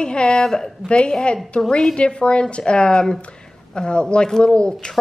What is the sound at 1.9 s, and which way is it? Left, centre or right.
Speech, left.